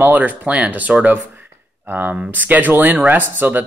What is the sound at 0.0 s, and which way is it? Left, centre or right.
Speech, right.